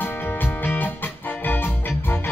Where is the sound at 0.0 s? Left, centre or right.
Left.